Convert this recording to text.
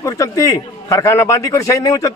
କରୁଛନ୍ତି, କାରଖାନା ବାନ୍ଧି କରି ସେଇ ନେଉଛନ୍ତି।